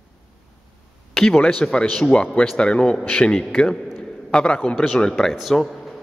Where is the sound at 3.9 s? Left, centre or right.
Centre.